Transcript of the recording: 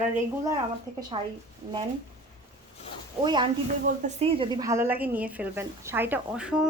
Regular আমার থেকে শাড়ি নেন, ওই আন্টিদের বলতেছি যদি ভালো লাগে নিয়ে ফেলবেন। শাড়িটা অসম্ভব।